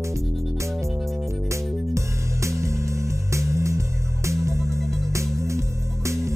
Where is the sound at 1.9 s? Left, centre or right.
Right.